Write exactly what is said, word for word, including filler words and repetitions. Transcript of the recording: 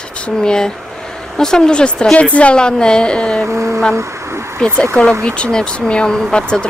W sumie no są duże straty. Piec zalany, mam piec ekologiczny, w sumie on bardzo drogi.